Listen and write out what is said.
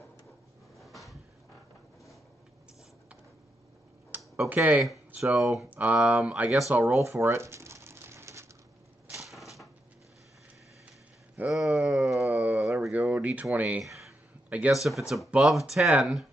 Okay, so I guess I'll roll for it. There we go, D20. I guess if it's above 10,